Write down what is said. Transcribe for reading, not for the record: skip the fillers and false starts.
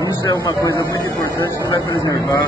Isso é uma coisa muito importante que vai preservar.